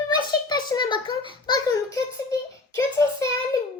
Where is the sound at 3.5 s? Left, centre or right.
Centre.